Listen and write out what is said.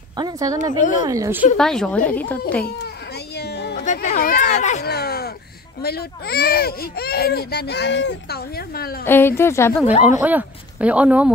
Anh sao nó bên nhau là ship ba rồi đấy đi tao tệ. Ê, thế giá bên người ông ôi ôi ông nó.